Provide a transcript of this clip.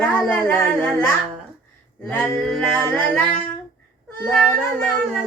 La la la la la la la la la la la la.